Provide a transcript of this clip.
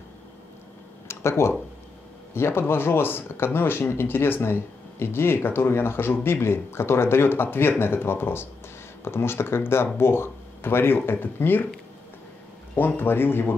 Так вот, я подвожу вас к одной очень интересной идее, которую я нахожу в Библии, которая дает ответ на этот вопрос. Потому что когда Бог творил этот мир, Он творил его.